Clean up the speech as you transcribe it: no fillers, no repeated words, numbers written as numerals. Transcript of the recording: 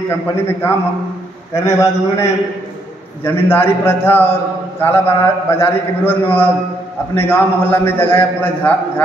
Company में काम करने के बाद उन्होंने जमींदारी प्रथा और काला बाजारी के विरोध में अपने गांव मोहल्ला में जगाया पूरा।